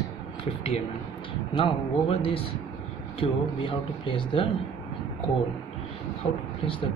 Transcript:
50 mm. Now over this tube we have to place the cone. How to place the